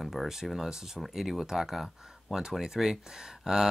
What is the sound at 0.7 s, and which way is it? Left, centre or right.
Speech, centre.